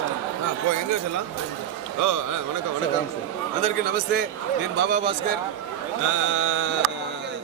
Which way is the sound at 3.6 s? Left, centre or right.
Right.